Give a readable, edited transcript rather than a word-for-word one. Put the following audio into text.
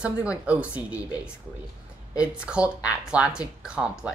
Something like OCD, basically. It's called Atlantide Complex.